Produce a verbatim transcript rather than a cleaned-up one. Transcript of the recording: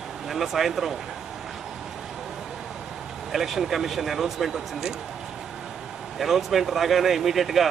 నిన్న సాయంత్రం election commission announcement వచ్చింది. అనౌన్స్మెంట్ రాగానే ఇమీడియట్గా.